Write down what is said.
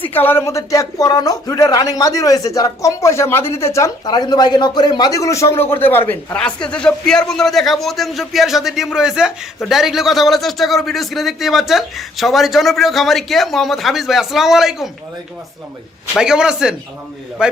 কালারের মধ্যে ট্যাগ পরানো দুইটা রানিং মাদি রয়েছে। যারা কম পয়সায় মাদি নিতে চান, তারা কিন্তু বাইকে নক করে এই মাদিগুলো সংগ্রহ করতে পারবেন। আর আজকে যেসব পিয়ার বন্ধুরা দেখাবো, অধিকাংশ পিয়ার সাথে ডিম রয়েছে। তো ডাইরেক্টলি কথা বলার চেষ্টা করো। ভিডিও স্ক্রিনে দেখতেই পাচ্ছেন সবারই জনপ্রিয় খামারি কে, মোহাম্মদ হাফিজ ভাই। আসসালামু আলাইকুম। ওয়ালাইকুম আসসালাম ভাই। ভাই, কেমন আছেন? আলহামদুলিল্লাহ। ভাই।